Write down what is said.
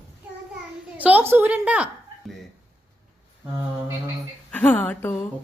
Socks ഊരണ്ട. ആട്ടോ.